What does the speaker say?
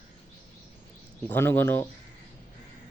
ঘন ঘন।